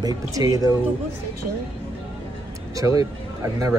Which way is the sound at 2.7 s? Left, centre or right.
Centre.